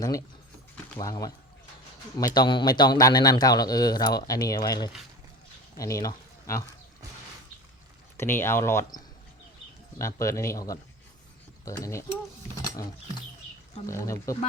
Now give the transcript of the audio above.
ทั้งนี้ วางเอาไว้ ไม่ต้องดันในนั่นเข้าแล้วเออเราอันนี้เอาไว้เลย อันนี้เนาะเอา ทีนี้เอาหลอด นะเปิดอันนี้ออกก่อน เปิดอันนี้ เปิดอันนี้ปุ๊บ